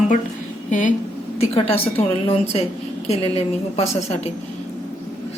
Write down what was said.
आंबट हे तिखट असं थोडं लोणचं आहे केलेलं आहे मी उपासासाठी.